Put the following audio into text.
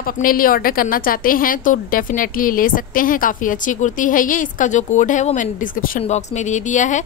आप अपने लिए ऑर्डर करना चाहते हैं तो डेफिनेटली ले सकते हैं, काफ़ी अच्छी कुर्ती है ये। इसका जो कोड है वो मैंने डिस्क्रिप्शन बॉक्स में दे दिया है।